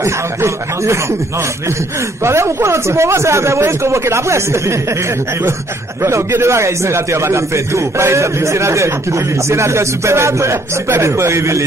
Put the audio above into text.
Non, non, non. Paske ou konnen yon ti moman senatè Moïse konvoke laprès. Non, gen de bagay senatè a pa t ap fè tou. Pa egzanp, senatè, si w pèmèt mwen, si w pèmèt mwen revele.